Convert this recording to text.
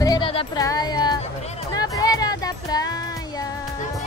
Beira da praia, na beira da praia.